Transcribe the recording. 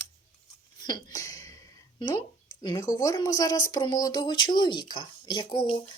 Ну, ми говоримо зараз про молодого чоловіка, якого